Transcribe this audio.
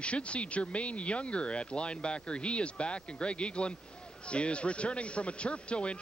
Should see Jermaine Younger at linebacker. He is back, and Greg Eaglin is returning from a turf toe injury.